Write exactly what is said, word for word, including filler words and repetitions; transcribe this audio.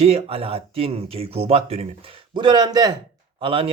Alaaddin Keykubat dönemi. Bu dönemde Alanya